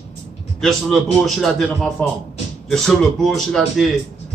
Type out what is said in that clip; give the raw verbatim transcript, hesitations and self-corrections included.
Just some little bullshit I did on my phone. Just some little bullshit I did.